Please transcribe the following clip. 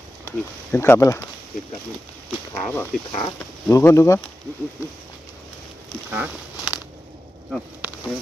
เห็นกลับไหมล่ะ ติดกับติดขาเปล่าติดขา ดูก่อนดูก่อน อุ๊ยอุ๊ยอุ๊ยติดขา